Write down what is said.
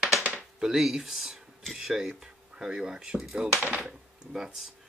Beliefs to shape how you actually build something. And that's